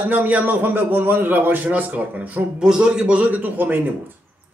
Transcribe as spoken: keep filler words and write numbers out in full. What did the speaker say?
اینا می‌گن من می‌خوام به عنوان روانشناس کار کنم. شما بزرگ بزرگتون خمینی بود.